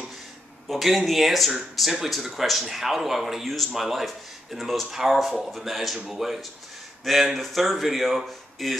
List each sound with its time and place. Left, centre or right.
0.7 s speech: centre